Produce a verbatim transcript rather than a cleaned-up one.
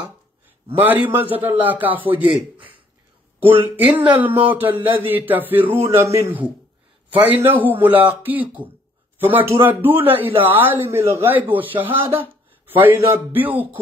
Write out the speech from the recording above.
Mari mansatalla ka foje. Qul innal mauta alladhi tafirruna minhu fa innahu mulaqikum thumma turadduna ila alimil ghaibi wash shahada fayunabbi'ukum.